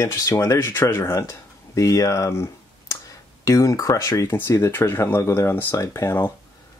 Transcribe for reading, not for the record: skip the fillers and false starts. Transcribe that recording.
Interesting one. There's your treasure hunt. The Dunecrusher. You can see the treasure hunt logo there on the side panel.